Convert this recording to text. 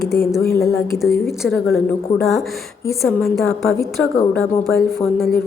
ಎಂದು ಹೇಳಲಾಗಿದ್ದು, ಈ ವಿಚಾರಗಳನ್ನು ಕೂಡ ಈ ಸಂಬಂಧ ಪವಿತ್ರ ಗೌಡ ಮೊಬೈಲ್ ಫೋನ್ನಲ್ಲಿ.